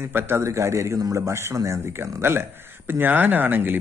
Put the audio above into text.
പറ്റാത്തൊരു കാര്യമായിരിക്കും നമ്മൾ ഭക്ഷണം നിയന്ത്രിക്കുന്നത്, അല്ലേ? ഇപ്പം ഞാനാണെങ്കിൽ.